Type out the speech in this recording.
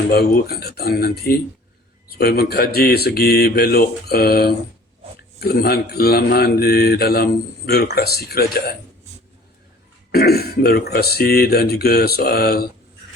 Baru akan datang nanti supaya mengkaji segi belok kelemahan-kelemahan di dalam birokrasi kerajaan. Birokrasi dan juga soal.